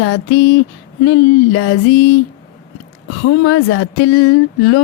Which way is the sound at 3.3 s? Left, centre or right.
Left.